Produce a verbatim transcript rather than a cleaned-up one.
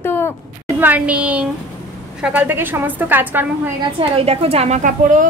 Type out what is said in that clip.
তো good morning, সকাল থেকে সমস্ত কাজকর্ম হয়ে গেছে। আর ওই দেখো জামা কাপড়ও।